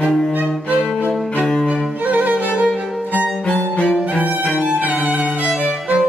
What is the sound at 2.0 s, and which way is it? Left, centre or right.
Music, right.